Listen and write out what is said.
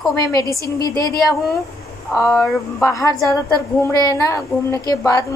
को मैं मेडिसिन भी दे दिया हूँ और बाहर ज़्यादातर घूम रहे हैं ना, घूमने के बाद।